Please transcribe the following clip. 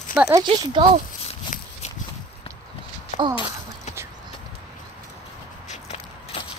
But let's just go. Oh, I want to try that.